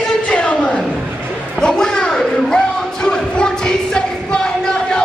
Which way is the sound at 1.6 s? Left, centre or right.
Centre.